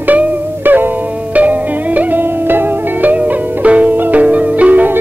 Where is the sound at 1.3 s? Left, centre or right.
Right.